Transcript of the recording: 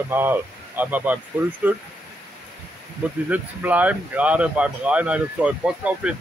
Mal. Einmal beim Frühstück muss ich sitzen bleiben, gerade beim Rainer eines neuen Postaufwind.